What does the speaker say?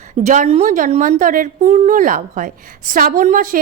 জন্ম জন্মান্তরের পূর্ণ লাভ হয়। শ্রাবণ মাসে।